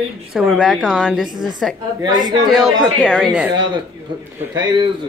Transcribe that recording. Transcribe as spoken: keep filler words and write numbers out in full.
So we're back on. This is a sec. Yeah, you're gonna Still have lots of juice preparing it. Out of the p- potatoes.